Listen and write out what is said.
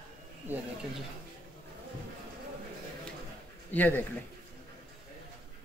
ये देखें जी, ये देख लें।